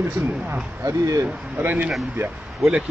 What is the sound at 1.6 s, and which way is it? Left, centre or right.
Speech, right.